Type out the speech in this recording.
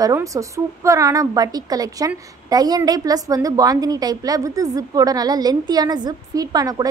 வரும். ஸோ சூப்பரான batik collection, tie and dye plus வந்து பாந்தினி டைப்பில் வித் ஜிப்போட நல்லா லென்த்தியான ஜிப், ஃபீட் பண்ணக்கூட.